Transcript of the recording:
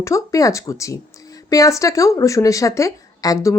পেঁয়াজ কুচি। পেঁয়াজটাকেও রসুনের সাথে 1-2।